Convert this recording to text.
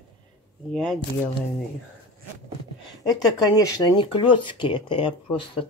Я делаю их. Это, конечно, не клёцки, это я просто